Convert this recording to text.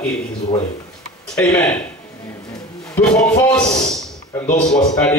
In his reign. Amen. To Form 4s and those who are studying.